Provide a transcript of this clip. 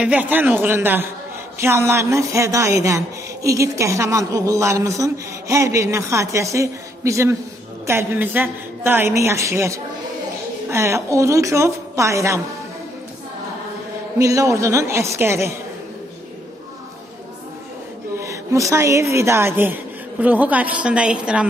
Vətən uğrunda canlarını fəda edən igid qəhrəman oğullarımızın hər birinin xatirəsi bizim qəlbimizdə daimi yaşayır. Orucov Bayram, Milli Ordunun əskəri. Musayev Vidadi, ruhu qarşısında ehtiramla.